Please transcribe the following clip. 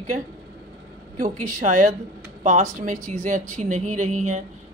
है, क्योंकि शायद पास्ट में चीज़ें अच्छी नहीं रही हैं।